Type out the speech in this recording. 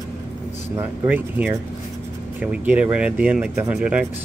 It's not great here. Can we get it right at the end like the 100x?